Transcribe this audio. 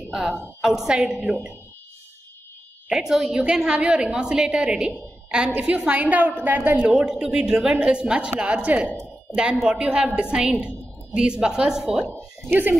outside load. Right? So you can have your ring oscillator ready, and if you find out that the load to be driven is much larger than what you have designed these buffers for, you simply